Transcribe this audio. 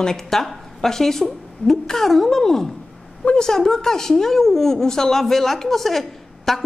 Conectar. Eu achei isso do caramba, mano. Mas você abre uma caixinha e o celular vê lá que você tá com